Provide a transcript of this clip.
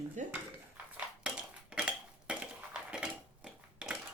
Şimdi.